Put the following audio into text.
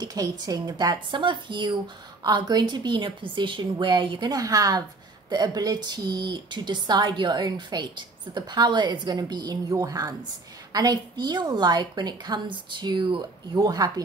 Indicating that some of you are going to be in a position where you're going to have the ability to decide your own fate. So the power is going to be in your hands. And I feel like when it comes to your happiness,